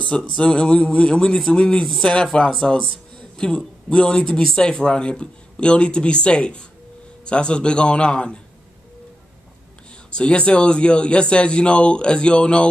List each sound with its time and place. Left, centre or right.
0.3 s a man's voice: centre
10.1 s speech: left